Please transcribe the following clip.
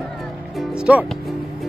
Start.